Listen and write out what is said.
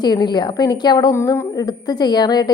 ചെയ്യണില്ല. അപ്പോൾ എനിക്ക് അവിടെ ഒന്നും എടുത്ത് ചെയ്യാനായിട്ട്.